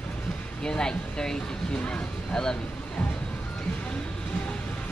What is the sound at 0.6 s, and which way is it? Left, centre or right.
Speech, left.